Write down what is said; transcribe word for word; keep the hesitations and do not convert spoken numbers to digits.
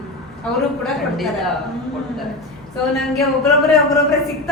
ಅವರು ಕೂಡ ಖಂಡಿತ ಕೊಡ್ತಾರೆ. ಕೊಡ್ತಾರೆ. ಸೊ ನಂಗೆ ಒಬ್ರೊಬ್ರೆ ಒಬ್ರೊಬ್ರೆ ಸಿಗ್ತಾ.